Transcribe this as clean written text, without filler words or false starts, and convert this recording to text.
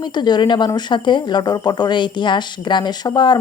জরিনা বানুর সাথে লটর পটরের ইতিহাস গ্রামের সবার।